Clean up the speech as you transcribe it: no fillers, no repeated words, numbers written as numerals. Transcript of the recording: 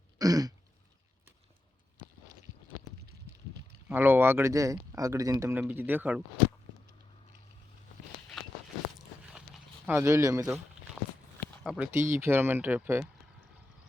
હાલો આગળ જાય, આગળ જઈને તમને બીજી દેખાડું. હા, જોઈ લ્યો મિત્રો, આપણે ત્રીજી ફેરોમેન ટ્રેપ છે.